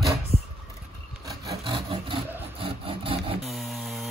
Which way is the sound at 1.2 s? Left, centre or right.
Centre.